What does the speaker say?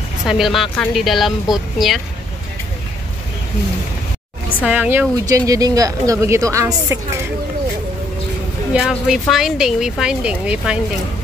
Sambil makan di dalam boatnya. Sayangnya hujan, jadi nggak begitu asik. Ya, we finding, we finding, we finding.